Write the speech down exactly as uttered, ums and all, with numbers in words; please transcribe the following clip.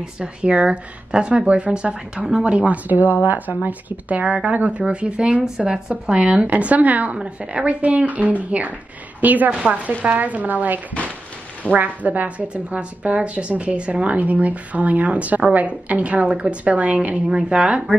Stuff here. That's my boyfriend's stuff. I don't know what he wants to do with all that, so I might just keep it there. I gotta go through a few things, so that's the plan. And somehow I'm gonna fit everything in here. These are plastic bags. I'm gonna like wrap the baskets in plastic bags just in case I don't want anything like falling out and stuff, or like any kind of liquid spilling, anything like that. We're